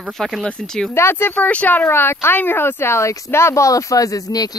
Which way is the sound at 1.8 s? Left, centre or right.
Left.